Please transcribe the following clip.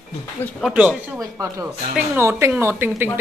Wis padha. Susu wis padha. Ting no ting no ting ting.